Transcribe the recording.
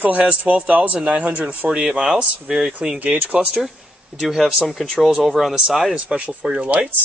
Vehicle has 12,948 miles, very clean gauge cluster. You do have some controls over on the side, and special for your lights.